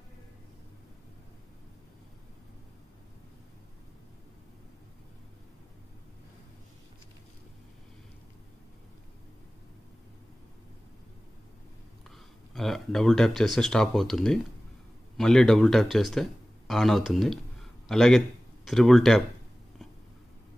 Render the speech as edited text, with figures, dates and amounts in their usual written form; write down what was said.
Double tap చేస్తే stop అవుతుంది. మళ్ళీ డబుల్ ట్యాప్ చేస్తే ఆన్ అవుతుంది. అలాగే త్రిబుల్ ట్యాప్.